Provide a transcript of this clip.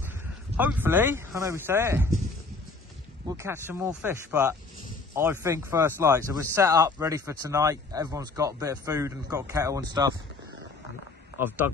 Hopefully, I know we say it, we'll catch some more fish, but I think first light. So we're set up, ready for tonight. Everyone's got a bit of food and got a kettle and stuff. I've dug